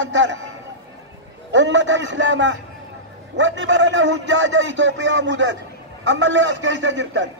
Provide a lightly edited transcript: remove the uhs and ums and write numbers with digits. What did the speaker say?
Tana ummata islaamaa, wanni barana hujjaaja Itoophiyaa mudate ammallee as keessa jirtan.